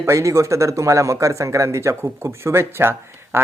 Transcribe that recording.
पहिली गोष्ट तर तुम्हाला मकर संक्रांतीच्या खूप खूप शुभेच्छा.